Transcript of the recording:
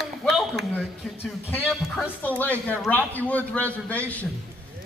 Welcome to Camp Crystal Lake at Rocky Woods Reservation.